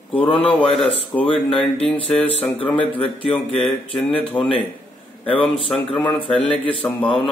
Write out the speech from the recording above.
Corona virus कोविड-19 से संक्रमित व्यक्तियों के चिन्हित होने एवं संक्रमण फैलने की संभावना।